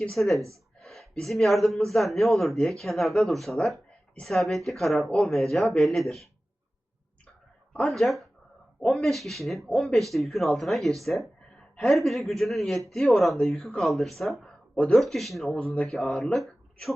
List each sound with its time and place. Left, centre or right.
0.0 s speech: centre
0.8 s a sound: centre
1.2 s speech: centre
7.7 s speech: centre